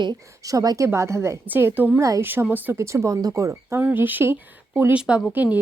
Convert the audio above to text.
সবাইকে বাধা দেয় যে তোমরা এই সমস্ত কিছু বন্ধ করো, কারণ ঋষি পুলিশ বাবুকে নিয়ে।